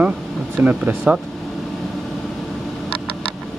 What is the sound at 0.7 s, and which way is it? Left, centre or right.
Speech, right.